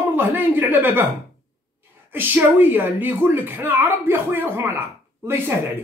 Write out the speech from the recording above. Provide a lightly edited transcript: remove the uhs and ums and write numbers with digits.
الله لا ينقل على باباهم. الشاويه اللي يقول لك حنا عرب، يا خويا روحوا مع العرب، الله يسهل عليهم.